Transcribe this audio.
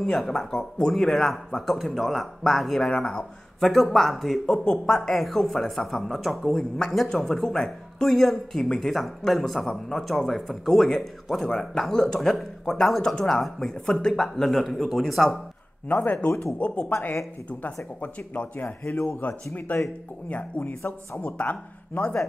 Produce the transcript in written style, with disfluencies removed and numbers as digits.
Như là các bạn có 4 GB RAM và cộng thêm đó là 3 GB RAM ảo. Về các bạn thì Oppo Pad E không phải là sản phẩm nó cho cấu hình mạnh nhất trong phân khúc này. Tuy nhiên thì mình thấy rằng đây là một sản phẩm nó cho về phần cấu hình ấy có thể gọi là đáng lựa chọn nhất. Có đáng lựa chọn chỗ nào ấy, mình sẽ phân tích bạn lần lượt những yếu tố như sau. Nói về đối thủ Oppo Pad E thì chúng ta sẽ có con chip đó chính là Helio G90T cũng như là Unisoc 618. Nói về